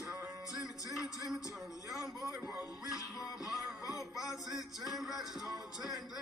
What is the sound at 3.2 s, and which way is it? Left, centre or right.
Music, left.